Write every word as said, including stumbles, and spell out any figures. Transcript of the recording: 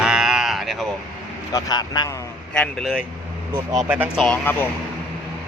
อ่าเนี่ยครับผมก็ขาดนั่งแท่นไปเลย หลุดออกไปทั้งสองครับผม